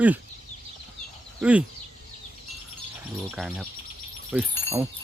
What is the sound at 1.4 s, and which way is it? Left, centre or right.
Speech, centre.